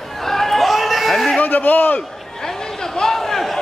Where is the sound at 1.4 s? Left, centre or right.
Left.